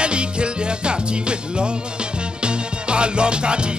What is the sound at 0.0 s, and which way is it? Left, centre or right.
Music, right.